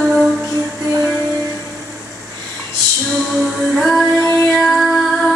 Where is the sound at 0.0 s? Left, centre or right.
Centre.